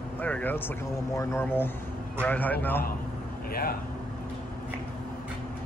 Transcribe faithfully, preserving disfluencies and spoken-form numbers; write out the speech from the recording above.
There we go. It's looking a little more normal ride height now. Oh, wow. Yeah.